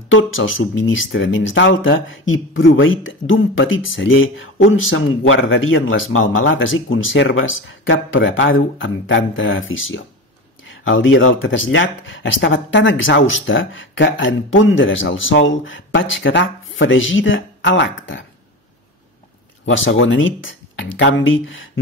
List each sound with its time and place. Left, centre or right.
0.1 s speech: left
19.6 s speech: left